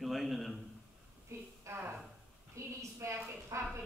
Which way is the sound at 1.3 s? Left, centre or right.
Right.